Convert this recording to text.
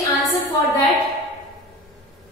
Answer for that?